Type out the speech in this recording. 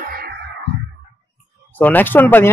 So next one பார்த்தீங்கன்னா.